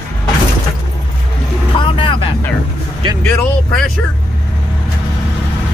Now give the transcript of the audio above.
Calm down back there. Getting good oil pressure.